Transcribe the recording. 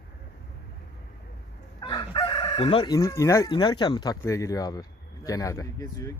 Bunlar inerken mi taklaya geliyor abi? Genelde. Geziyor.